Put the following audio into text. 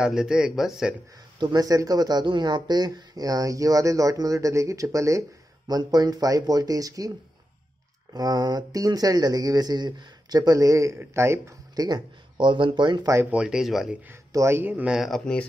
डाल लेते हैं एक बार सेल। तो मैं सेल का बता दूं, यहाँ पे ये वाले लॉट में तो डलेगी AAA 1.5 voltage की 3 सेल डलेगी वैसे AAA type, ठीक है, और 1.5 वोल्टेज वाली। तो आइए मैं अपनी।